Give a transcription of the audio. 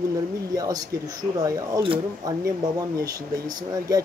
Bunları Milli Askeri Şura'ya alıyorum. Annem babam yaşında insanlar.